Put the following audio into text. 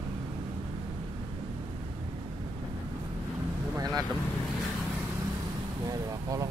Lumayan adem. Ini adalah kolong.